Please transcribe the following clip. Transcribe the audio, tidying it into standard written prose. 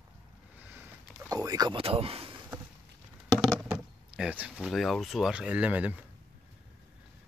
Kovayı kapatalım. Evet, burada yavrusu var. Ellemedim.